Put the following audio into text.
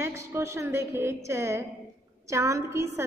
Next question देखिए, चांद की।